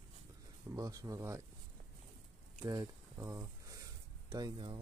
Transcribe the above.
But most of them are like dead or dying now.